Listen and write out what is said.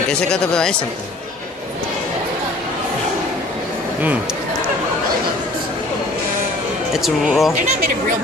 Guess I got to buy something. It's raw. They're not made of real.